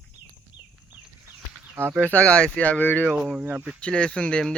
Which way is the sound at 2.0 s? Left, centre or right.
Left.